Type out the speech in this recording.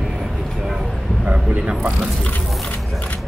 Kita boleh nampak lah.